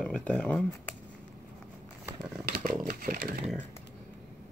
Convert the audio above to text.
With that one. Let's go a little thicker here.